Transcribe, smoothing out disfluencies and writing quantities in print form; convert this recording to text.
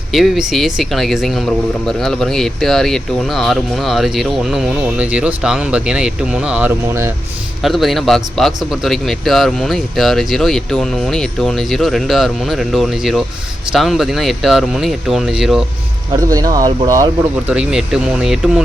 ABBC ஏசிக்கான guessing number கொடுக்குறோம் பாருங்கள். அதில் பாருங்கள், 868163601310. ஸ்ட்ராங்னு பார்த்தீங்கன்னா 8363. அடுத்து பார்த்தீங்கன்னா பாக்ஸை பொறுத்த வரைக்கும் 863 860 813 810 263 210. ஸ்ட்ராங்னு பார்த்தீங்கன்னா 863 810. அடுத்து பார்த்தீங்கன்னா all board. All board பொறுத்த வரைக்கும் 83 83.